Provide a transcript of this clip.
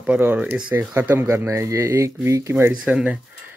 पर और इसे ख़त्म करना है। ये एक वीक की मेडिसिन है।